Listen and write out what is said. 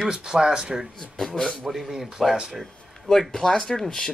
He was plastered. What do you mean plastered? Like plastered and shit.